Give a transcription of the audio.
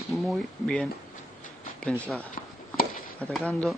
Muy bien pensada. Atacando.